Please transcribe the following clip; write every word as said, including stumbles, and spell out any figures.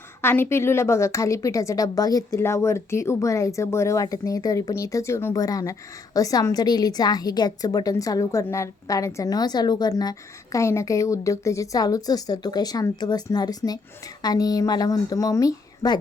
आणि पिल्लूला बघा, खाली पिठाचा डब्बा घेतलेला, वरती उभं राहायचं बरं वाटत नाही, तरी पण इथंच येऊन उभं राहणार. असं आमचं डेलीचं आहे. गॅसचं बटन चालू करणार, पाण्याचा नळ चालू करणार, काही ना काही उद्योग त्याचे चालूच असतात. तो काही शांत बसणारच नाही. आणि मला म्हणतो, मम्मी भाजी.